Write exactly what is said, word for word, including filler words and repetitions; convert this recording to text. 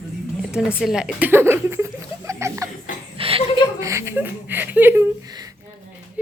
Ito na sila. Ito. Yung